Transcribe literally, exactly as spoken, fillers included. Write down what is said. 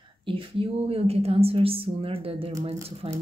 If you will get answers sooner that they're meant to find.